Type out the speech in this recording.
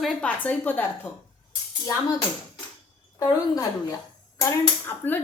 सगळे पाचही पदार्थ यामध्ये तळून घालूया, कारण आपलं.